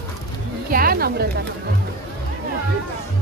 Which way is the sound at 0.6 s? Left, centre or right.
Right.